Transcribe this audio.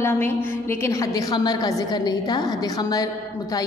में, लेकिन हद ख़मर का ज़िक्र नहीं था। हद ख़मर।